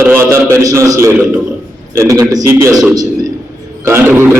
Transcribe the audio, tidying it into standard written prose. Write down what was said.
తర్వాత పెన్షనర్స్ లేరు అంటున్నారు, ఎందుకంటే సిపిఎస్ వచ్చింది, కాంట్రిబ్యూటరీ.